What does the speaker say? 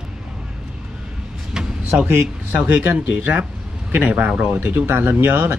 Sau khi các anh chị ráp cái này vào rồi thì chúng ta nên nhớ là.